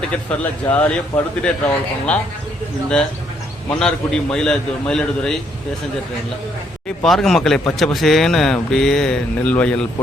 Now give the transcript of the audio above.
Ticket ஃபேரில் ஜாலியாக படுத்துகிட்டே travel பண்ணலாம் இந்த மன்னார்குடி மயிலாடுதுறை பேசஞ்சர் ட்ரெயினில். அப்படியே பாருங்க மக்களே, பச்சை பசேன்னு அப்படியே நெல் வயல்.